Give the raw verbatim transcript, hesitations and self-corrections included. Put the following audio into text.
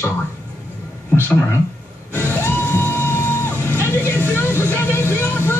Summer. More summer, huh? And you get zero percent A P R.